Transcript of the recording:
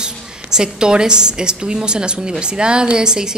Sectores, estuvimos en las universidades, se